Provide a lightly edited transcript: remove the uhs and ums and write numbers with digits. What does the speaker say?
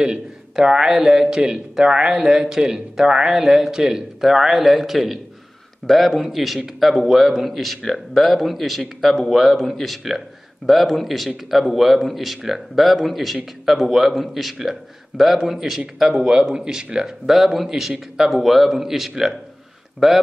Kel, ta'ala kel, ta'ala kel, ta'ala kel, ta'ala kel. Babun eshik, abwabun eshiklar. Babun eshik, abwabun eshiklar. Babun eshik, abwabun eshiklar. Babun eshik, abwabun eshiklar. Babun eshik, abwabun eshiklar. Babun eshik, abwabun eshiklar.